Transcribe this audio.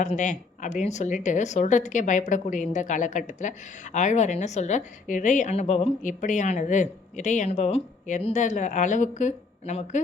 உணர்ந்தேன் அப்படின்னு சொல்லிட்டு சொல்கிறதுக்கே பயப்படக்கூடிய இந்த காலகட்டத்தில் ஆழ்வார் என்ன சொல்கிறார்? இறை அனுபவம் இப்படியானது. இறை அனுபவம் எந்த அளவுக்கு நமக்கு.